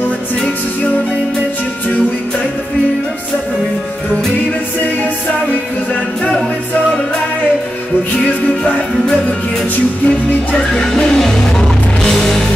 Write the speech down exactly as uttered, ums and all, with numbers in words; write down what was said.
All it takes is your name mentioned to ignite the fear of suffering. Don't even say you're sorry, cause I know it's all a lie. Well, here's goodbye forever, can't you give me just a little?